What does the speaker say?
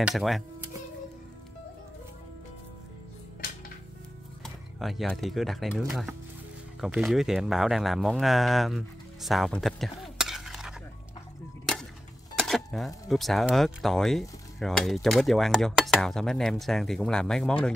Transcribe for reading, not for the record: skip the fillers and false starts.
Em sẽ ngồi ăn. Rồi, giờ thì cứ đặt đây nướng thôi. Còn phía dưới thì anh Bảo đang làm món xào phần thịt nha. Đó, ướp sả ớt, tỏi, rồi cho ít dầu ăn vô, xào xong mấy anh em sang thì cũng làm mấy cái món đơn.